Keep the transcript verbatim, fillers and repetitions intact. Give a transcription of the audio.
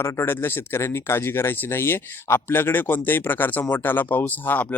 मराठवाड्यातल्या शेतकऱ्यांनी काळजी करायची नाहीये. आपल्याकडे कोणत्याही प्रकारचा मोठाला पाऊस हा आपल्याला.